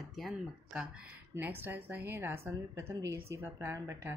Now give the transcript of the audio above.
खाद्यान्न मक्का। नेक्स्ट आता है राजस्थान में प्रथम रेल सेवा प्रारंभ।